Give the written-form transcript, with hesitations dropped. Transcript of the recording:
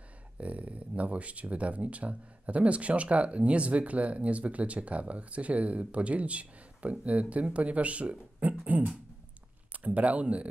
Nowość wydawnicza. Natomiast książka niezwykle, niezwykle ciekawa. Chcę się podzielić tym, ponieważ Braun